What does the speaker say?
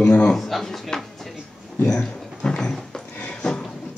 No. I'm just going to continue. Yeah, okay.